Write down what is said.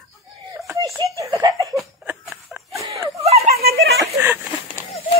Shit. Wala ka dira.